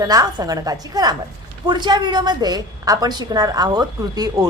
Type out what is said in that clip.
नाव संगणकाची करामत. पुढच्या व्हिडिओमध्ये आपण शिकणार आहोत कृती.